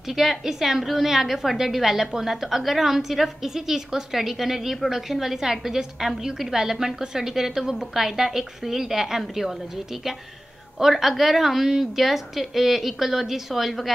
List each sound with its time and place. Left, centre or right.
0.1 s a woman's voice: centre
10.8 s a woman's voice: centre